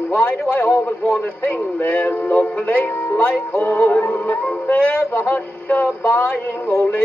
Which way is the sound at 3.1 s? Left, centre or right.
Left.